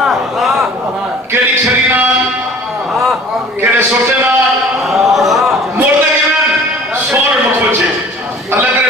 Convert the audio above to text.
کیڑھی چھڑی نال؟ کیڑھے سوٹے نال؟ مڑدے کیویں؟ سوہݨے متوجہ۔ اللہ کرے۔